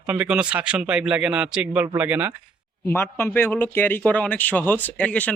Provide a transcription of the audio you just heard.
পাম্পে কোনো suction pipe লাগে না, চেক বাল্ব লাগে না। মাড পাম্পে হলো ক্যারি করা অনেক সহজ। ইরিগেশন।